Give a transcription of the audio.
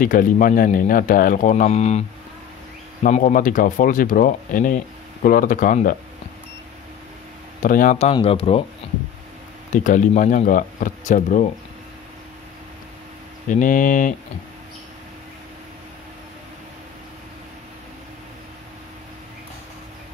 35 nya ini ada elko 6,3 volt sih bro. Ini keluar tegangan enggak? Ternyata enggak bro, 35 nya enggak kerja bro. Ini.